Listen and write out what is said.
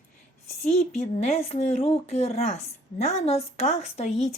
Всі піднесли руки раз. На носках стоїть.